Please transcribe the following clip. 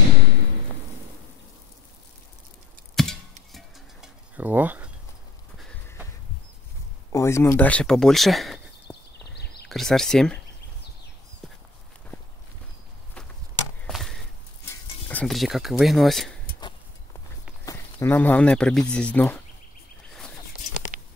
Во. Возьмем дальше побольше. Корсар 7. Смотрите, как выгнулось. Но нам главное пробить здесь дно.